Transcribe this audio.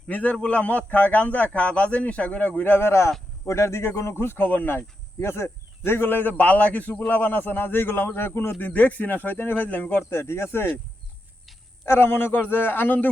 নিজের পোলা মদ খা, গাঞ্জা খা, বাজে নিশা করে ঘুরা বেড়া, ওটার দিকে কোনো খোঁজ খবর নাই, ঠিক আছে? যেগুলো এই যে বালা কিছু পোলা বানাচ্ছে না, যেগুলো আমরা কোনোদিন দেখছি না শয়তানি ফাইজলামি করতে, ঠিক আছে? এরা মনে কর যে আনন্দ।